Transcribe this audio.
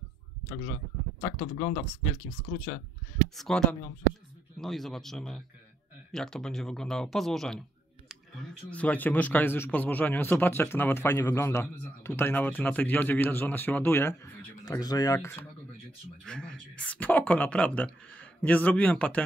Także tak to wygląda w wielkim skrócie. Składam ją, no i zobaczymy, jak to będzie wyglądało po złożeniu. Słuchajcie, myszka jest już po złożeniu. Zobaczcie, jak to nawet fajnie wygląda. Tutaj nawet na tej diodzie widać, że ona się ładuje. Także jak... Spoko, naprawdę. Nie zrobiłem patentu.